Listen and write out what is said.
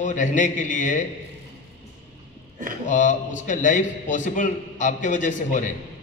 रहने के लिए उसका लाइफ पॉसिबल आपके वजह से हो रहे हैं।